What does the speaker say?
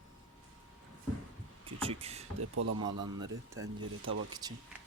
Küçük depolama alanları tencere tabak için.